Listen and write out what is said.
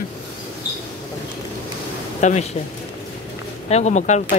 Tamis siya. Ayun kung magkano pa.